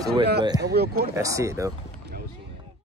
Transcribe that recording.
But that's it though.